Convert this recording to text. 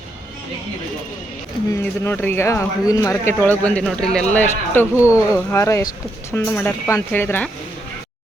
ಇದು ನೋಡ್ರಿ, ಈಗ ಹೂವಿನ ಮಾರ್ಕೆಟ್ ಒಳಗೆ ಬಂದು ನೋಡ್ರಿ. ಇಲ್ಲೆಲ್ಲ ಎಷ್ಟು ಹೂ ಹಾರ ಎಷ್ಟು ಚಂದ ಮಾಡ್ಯಾರಪ್ಪ ಅಂತ ಹೇಳಿದ್ರೆ.